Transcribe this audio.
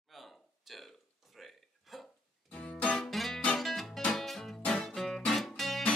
1, 2, 3.